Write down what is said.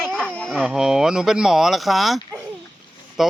โอ้โห หนูเป็นหมอเหรอคะ โต